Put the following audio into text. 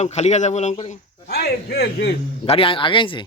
খালি গা যাবো এরকম করে গাড়ি আগে আনছে।